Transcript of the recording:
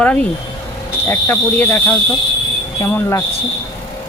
পরাবি? একটা পরিয়ে দেখাও তো কেমন লাগছে।